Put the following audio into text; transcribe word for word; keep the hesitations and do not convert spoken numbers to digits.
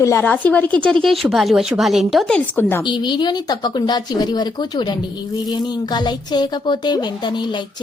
తులారాశి వారికి జరిగే శుభాలు అశుభాలేంటో తెలుసుకుందాం. ఈ వీడియోని తప్పకుండా చివరి వరకు చూడండి. ఈ వీడియోని ఇంకా లైక్ చేయకపోతే వెంటనే లైక్.